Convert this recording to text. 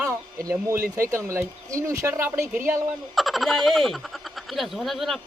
એટલે હું લઈને સાયકલમાં લઈને એનું શટર આપણે ઘરી આલવાનું. એટલે એ પેલા ઝોના ઝોના.